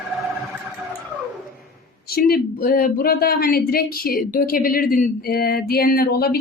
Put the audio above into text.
Şimdi burada hani direkt dökebilirdin diyenler olabilir.